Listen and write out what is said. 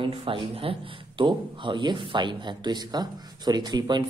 5 है तो ये 5 है, तो इसका सॉरी 3.